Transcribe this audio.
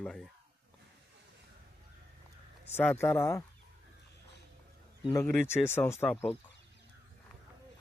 आहे. सातारा नगरीचे संस्थापक.